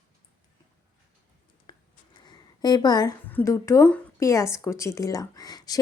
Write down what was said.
এবার দুটো পেঁয়াজ কুচি দিলাম।